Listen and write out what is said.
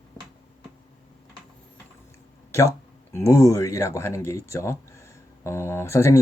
격물이라고 하는 게 있죠. 선생님.